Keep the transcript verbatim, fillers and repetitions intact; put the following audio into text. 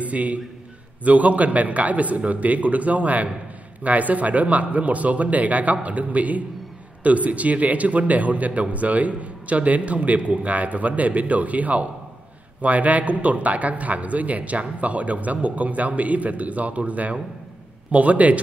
Dù không cần bàn cãi về sự nổi tiếng của Đức Giáo Hoàng, Ngài sẽ phải đối mặt với một số vấn đề gai góc ở nước Mỹ, từ sự chia rẽ trước vấn đề hôn nhân đồng giới cho đến thông điệp của Ngài về vấn đề biến đổi khí hậu. Ngoài ra cũng tồn tại căng thẳng giữa Nhà Trắng và Hội đồng Giám mục Công giáo Mỹ về tự do tôn giáo. Một vấn đề.